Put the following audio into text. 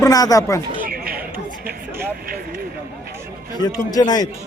कुठून आहात आपण? हे तुमचे नाहीत.